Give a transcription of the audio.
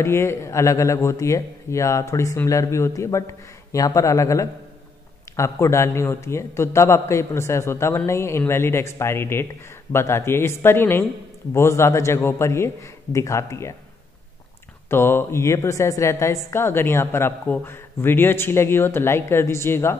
ये अलग अलग होती है या थोड़ी सिमिलर भी होती है, बट यहाँ पर अलग अलग आपको डालनी होती है, तो तब आपका ये प्रोसेस होता है, वरना ये invalid expiry date बताती है। इस पर ही नहीं, बहुत ज़्यादा जगहों पर ये दिखाती है। तो ये प्रोसेस रहता है इसका। अगर यहाँ पर आपको वीडियो अच्छी लगी हो तो लाइक कर दीजिएगा।